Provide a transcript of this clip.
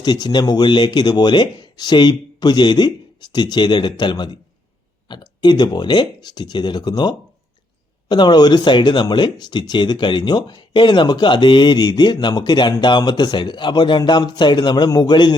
സ്റ്റിച്ചിന്റെ മുകളിലേക്ക് ഇതുപോലെ ഷേപ്പ് ചെയ്ത് സ്റ്റിച്ച് ചെയ്തെടുത്താൽ മതി. ഇതുപോലെ സ്റ്റിച്ച് ചെയ്തെടുക്കുന്നു. അപ്പോൾ നമ്മൾ ഒരു സൈഡ് നമ്മൾ സ്റ്റിച്ച് ചെയ്ത് കഴിഞ്ഞു. ഇനി നമുക്ക് അതേ രീതിയിൽ നമുക്ക് രണ്ടാമത്തെ സൈഡ്, അപ്പോൾ രണ്ടാമത്തെ സൈഡ് നമ്മൾ മുകളിൽ.